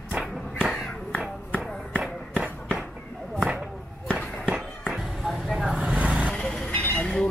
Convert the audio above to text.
500.